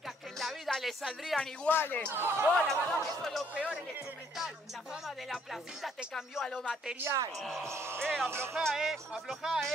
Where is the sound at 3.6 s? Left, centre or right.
Centre.